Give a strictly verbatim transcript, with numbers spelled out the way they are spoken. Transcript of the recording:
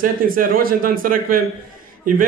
Desetnice, rođendan crkve i